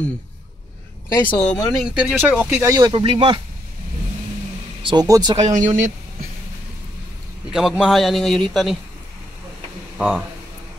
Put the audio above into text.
Okay, so mao ni interior, sir, okay kayo, ay problema. So good sa kayong unit. Di ka magmahay ani nga unita ni. Ah.